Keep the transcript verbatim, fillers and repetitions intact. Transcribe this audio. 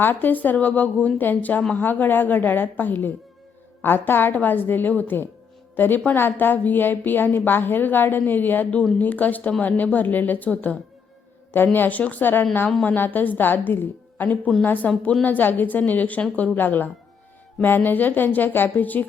पार्थ हे सर्व बघून त्यांच्या महागड्या घड्याळात पाहिले. आता आठ वाजलेले होते. तरी पण आता V I P आणि बाहेर गार्डन एरिया दोन्ही कस्टमरने भरलेलंच होतं. त्यांनी अशोक सरांना मनातच दाद दिली आणि पुन्हा संपूर्ण जागेचं निरीक्षण करू लागला. मॅनेजर त्यांच्या कॅफेची.